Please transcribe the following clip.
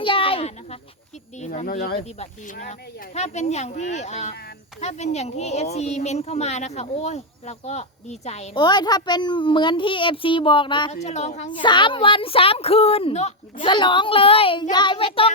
ยาย นะคะ คิดดีทำดีปฏิบัติดีนะคะถ้าเป็นอย่างที่ FC เม้นเข้ามานะคะ โอ้ยเราก็ดีใจนะ โอ้ยถ้าเป็นเหมือนที่ FC บอกนะ เราฉลองครั้งใหญ่ 3 วัน 3 คืน เนอะ ฉลองเลย ยายไม่ต้อง